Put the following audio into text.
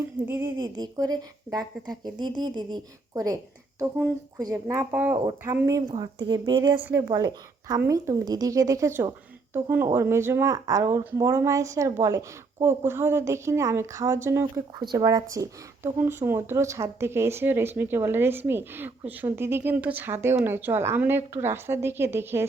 দিদি দিদি করে ডাকতে থাকে, দিদি দিদি করে। তখন খুঁজে না পাওয়া ও ঠাম্মি ঘর থেকে বেরিয়ে আসলে বলে, ঠাম্মি তুমি দিদিকে দেখেছো? তখন ওর মেজো মা আর ওর বড় মা এসে আর বলে, কোথাও তো দেখিনি, আমি খাওয়ার জন্য ওকে খুঁজে বেড়াচ্ছি। তখন সমুদ্র ছাদ থেকে এসে রেশমিকে বলে, রেশমি দিদি কিন্তু ছাদেও নয়, চল আমরা একটু রাস্তার দিকে দেখে।